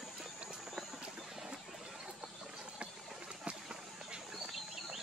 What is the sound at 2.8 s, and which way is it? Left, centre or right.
Run, right.